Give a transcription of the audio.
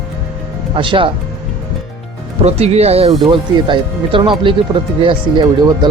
अशा प्रतिक्रिया या व्हिडिओवरती येत आहेत. मित्रांनो, आपली काही प्रतिक्रिया असतील या व्हिडिओबद्दल.